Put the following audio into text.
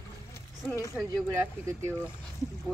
National जियोग्राफीको त्यो।